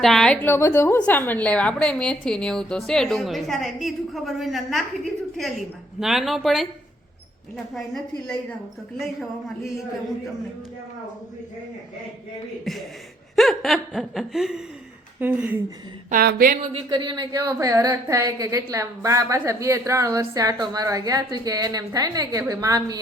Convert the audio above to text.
ત્યાં એટલો બધો શું સામાન લાવ્યા આપણે? મેથી ને એવું તો છે, ડુંગળી. બિચારા દીધું, ખબર હોય ને નાખી દીધું થેલીમાં. ના ન પડાય. એટલે ભાઈ નથી લઈ જાવ તો કે લઈ જાવ, આમાં લીલી કે હું તમને. હા, બેનું દીકરીઓને કેવો ભાઈ હરખ થાય કે કેટલા બા પાછા 2-3 વર્ષે આટો મારવા ગયા હતું કે એને એમ થાય ને કે ભાઈ મામી.